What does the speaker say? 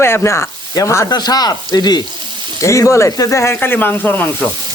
ভাই আপনি এমন একটা স্বাদ এটি। কি বলেন? দেখেন খালি মাংস আর মাংস।